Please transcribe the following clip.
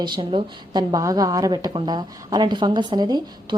దాన్ని బాగా ఆరబెట్టకుండా అలాంటి ఫంగస్ అనేది.